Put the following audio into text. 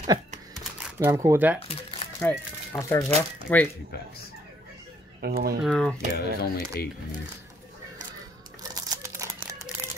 I'm cool with that. All right, I'll start us off. Wait. 2 packs. There's only. No. Yeah, there's only 8 in these.